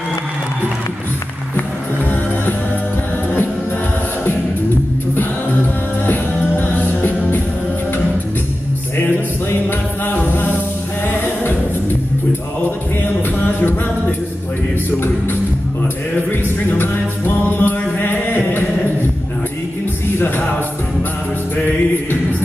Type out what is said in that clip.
Santa sleigh might fly around path with all the camouflage around this place. So we bought every string of lights Walmart had. Now he can see the house from outer space.